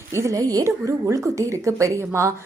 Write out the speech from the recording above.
இதுல ஏதோ ஒரு உள்குத்தி இருக்கு பெரியம்மா.